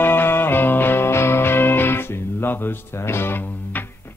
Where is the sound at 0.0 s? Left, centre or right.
Left.